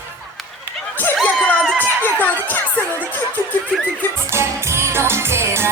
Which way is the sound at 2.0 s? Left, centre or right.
Left.